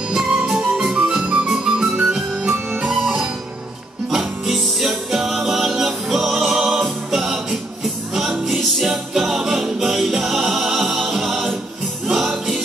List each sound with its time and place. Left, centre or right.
0.1 s music: centre
4.1 s music: centre
8.5 s music: centre
8.9 s music: centre